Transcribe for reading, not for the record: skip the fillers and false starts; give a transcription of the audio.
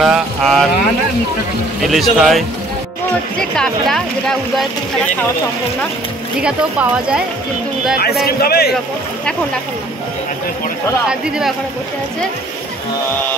আর ইলিশ fry. হচ্ছে কাঁকড়া, যেটা উদয়পুর ছাড়া খাওয়া সম্ভব না, দীঘাতেও পাওয়া যায় কিন্তু উদয়পুরে এখন এখন না। আর দিদিভাই ওখানে বসে আছে।